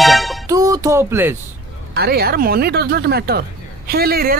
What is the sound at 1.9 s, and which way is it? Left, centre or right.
Speech, right.